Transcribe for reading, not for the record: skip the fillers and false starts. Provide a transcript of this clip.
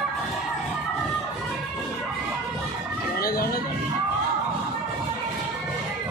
जाने जाने।